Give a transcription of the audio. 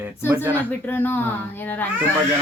ಸುಮ್ ಸುಮ್ನೆ ಬಿಟ್ರು ಏನಾರ. ತುಂಬಾ ಜನ.